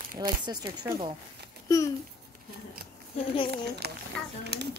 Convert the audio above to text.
You're like Sister Tribble.